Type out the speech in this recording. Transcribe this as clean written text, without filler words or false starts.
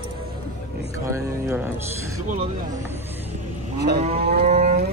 Qarang, ko'ramiz.